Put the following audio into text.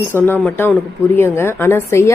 சொன்னால் மட்டும் அவனுக்கு புரியுங்க. ஆனால் செய்ய.